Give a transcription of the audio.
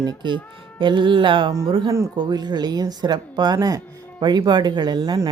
இன்னைக்கு எல்லா முருகன் கோவில்களையும் சிறப்பான வழிபாடுகள் எல்லாம்.